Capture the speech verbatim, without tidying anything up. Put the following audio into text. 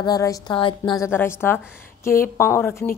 Rush था, इतना ज़्यादा रश था कि पाँव रखने।